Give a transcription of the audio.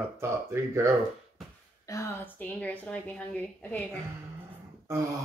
Up top. There you go. Oh, it's dangerous. It'll make me hungry. Okay, your turn. Oh.